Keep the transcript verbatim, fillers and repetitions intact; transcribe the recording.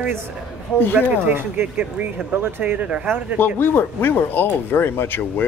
Whole Yeah. reputation get, get rehabilitated, or how did it get... Well, we were, we were all very much aware.